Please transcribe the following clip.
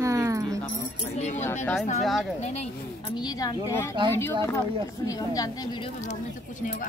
इसलिए बोलते हैं टाइम से आ गए। नहीं, हम ये जानते हैं वीडियो पे सुनिए, हम जानते हैं वीडियो पे भौंकने से कुछ नहीं होगा।